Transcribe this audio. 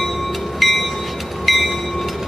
(no speech)